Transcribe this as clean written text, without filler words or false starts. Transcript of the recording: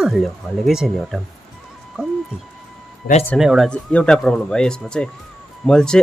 हल्यो, हल्लेकै छैन एउटा कम्ती। गाइस छैन, एउटा प्रब्लम भयो यसमा चाहिँ। मैले चाहिँ।